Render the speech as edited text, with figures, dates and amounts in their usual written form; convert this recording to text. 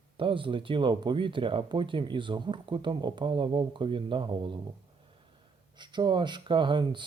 Та злетіла в повітря, а потім із гуркотом опала вовкові на голову. Що аж каганць.